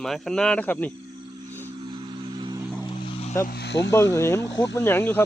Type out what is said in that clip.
หมายคันนานะครับนี่ ครับ ผมเบิ่งเห็นมันขุดมันหยังอยู่ครับ